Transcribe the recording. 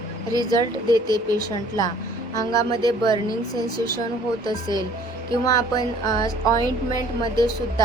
Result देते पेशंटला. अंगामध्ये बर्निंग सेन्सेशन होत असेल किंवा आपण ऑइंटमेंटमध्ये सुद्धा.